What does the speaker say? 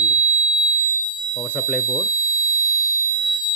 Power supply board.